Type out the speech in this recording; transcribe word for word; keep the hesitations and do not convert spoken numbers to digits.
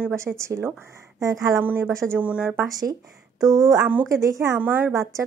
বাসায় ছিল, খালামুনির বাসা যমুনার পাশেই। তো আম্মুকে দেখে আমার বাচ্চা।